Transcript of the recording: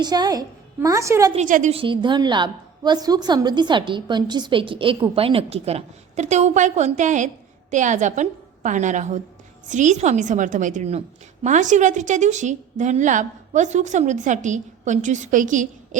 विषय आहे महाशिवरात्रीच्या दिवशी धनलाभ व सुख समृद्धीसाठी 25 पैकी एक उपाय नक्की करा. तर ते उपाय कोणते आहेत ते आज आपण पाहणार आहोत. श्री स्वामी समर्थ मैत्रिणींनो, महाशिवरात्रीच्या दिवशी धनलाभ व सुख समृद्धीसाठी 25 पैकी.